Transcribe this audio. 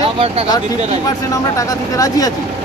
তার 50% আমরা টাকা দিতে রাজি আছি।